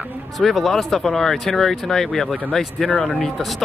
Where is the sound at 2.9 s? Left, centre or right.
Left.